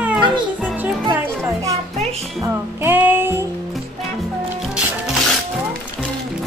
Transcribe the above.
This is a surprise toys. Wrappers. Okay. Wrapper.